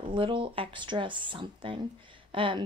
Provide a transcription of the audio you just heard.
Little extra something.